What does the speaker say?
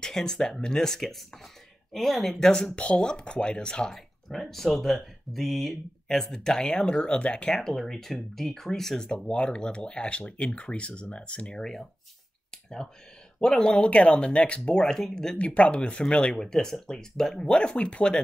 Tense that meniscus. And it doesn't pull up quite as high, right? So as the diameter of that capillary tube decreases, the water level actually increases in that scenario. Now, what I want to look at on the next board, I think that you're probably familiar with this at least, but what if we put